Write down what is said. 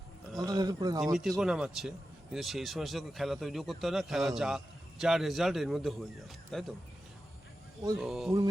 Alternative করে নামাচ্ছে। দিমিত্রিকেও নামাচ্ছে, কিন্তু সেই সময় সে খেলা তৈরিও করতে হয় না, খেলা যা যা রেজাল্ট এর মধ্যে হয়ে যায়, তাই তো? ওই 20।